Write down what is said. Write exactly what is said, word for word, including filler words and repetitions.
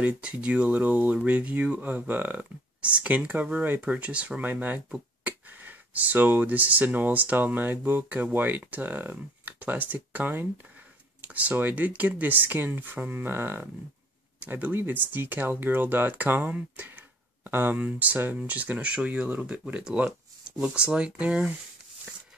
To do a little review of a skin cover I purchased for my MacBook. So this is an old style MacBook, a white um, plastic kind. So I did get this skin from, um, I believe it's decal girl dot com. Um, so I'm just gonna show you a little bit what it lo looks like there.